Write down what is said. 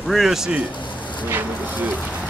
Real shit. Real nigga shit.